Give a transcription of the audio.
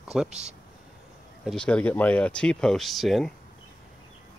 Clips. I just got to get my T-posts in.